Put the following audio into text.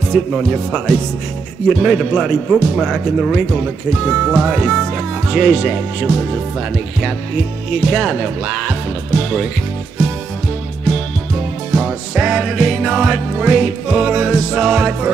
Sitting on your face. You'd need a bloody bookmark in the wrinkle to keep your place. Geez, that chookers a funny cut. You can't help laughing at the prick. 'Cause Saturday night we put aside for